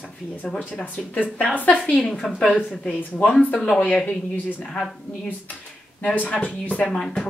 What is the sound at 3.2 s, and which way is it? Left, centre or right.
Speech, left.